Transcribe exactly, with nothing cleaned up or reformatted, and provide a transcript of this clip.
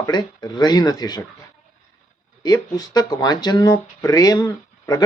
આપણે રહી નથી શકતા. એ પુસ્તક વાંચનનો પ્રેમ પ્રગટ.